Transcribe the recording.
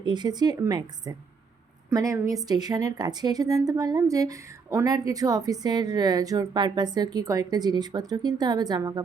এসেছি ম্যাক্সে, মানে আমি স্টেশনের কাছে এসে জানতে পারলাম যে ওনার কিছু অফিসের জোর পারপাসে কি কয়েকটা জিনিসপত্র কিনতে হবে, জামা কাপড়।